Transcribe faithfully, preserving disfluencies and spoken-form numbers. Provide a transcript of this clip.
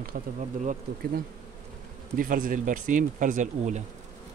خاطر برضه الوقت وكده. دي فرزة البرسيم، الفرزة الأولى.